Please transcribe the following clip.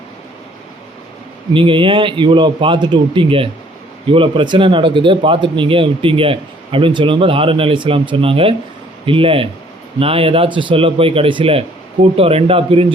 நீங்கள் ஏன் இவ்வளோ பார்த்துட்டு விட்டீங்க, இவ்வளோ பிரச்சனை நடக்குது பார்த்துட்டு நீங்கள் ஏன் விட்டீங்க அப்படின்னு சொல்லும்போது ஹாரூன் அலைஹிஸ்ஸலாம் சொன்னாங்க, இல்லை நான் ஏதாச்சும் சொல்ல போய் கடைசியில் கூட்டம் ரெண்டாக பிரிஞ்சு.